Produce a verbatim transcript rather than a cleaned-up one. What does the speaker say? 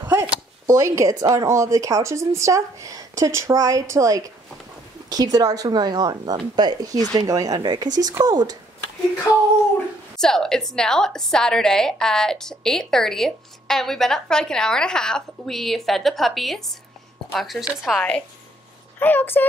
Put blankets on all of the couches and stuff to try to like keep the dogs from going on them, but he's been going under it because he's cold. He's cold. So it's now Saturday at eight thirty and we've been up for like an hour and a half. We fed the puppies. Oxer says hi. Hi, Oxer.